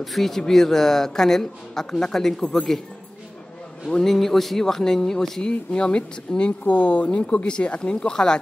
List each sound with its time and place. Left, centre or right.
0.0 s speech: centre
3.9 s speech: centre
5.5 s speech: left